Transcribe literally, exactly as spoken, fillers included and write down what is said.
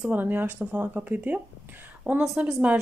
Bana niye açtın falan kapıyı diye. Ondan sonra biz